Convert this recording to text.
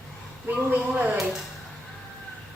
วิ้งวิ้งเลย